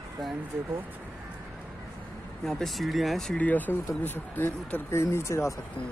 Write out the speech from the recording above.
Friends देखो यहाँ पे सीढ़ियाँ हैं, सीढ़ियों से उतर भी सकते हैं, उतर के नीचे जा सकते हैं।